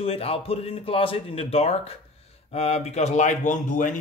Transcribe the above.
To it. I'll put it in the closet in the dark because light won't do anything.